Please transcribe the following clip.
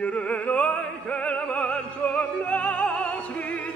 Euch man so blass wie.